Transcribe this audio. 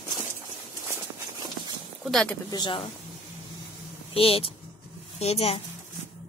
Куда ты побежала? Федь. Федя.